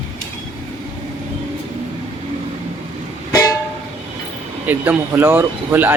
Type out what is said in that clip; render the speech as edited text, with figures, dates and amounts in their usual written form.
एकदम होलावर होल.